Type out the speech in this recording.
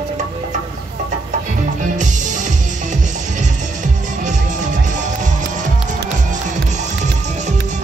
(no speech)